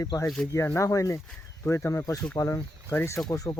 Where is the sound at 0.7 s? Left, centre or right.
Left.